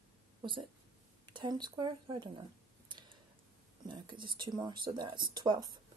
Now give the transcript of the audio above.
Was it 10 squares? I don't know. No, because it's 2 more, so that's 12.